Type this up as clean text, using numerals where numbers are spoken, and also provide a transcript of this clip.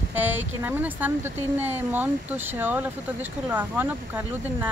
Και να μην αισθάνονται ότι είναι μόνοι τους σε όλο αυτό το δύσκολο αγώνα που καλούνται να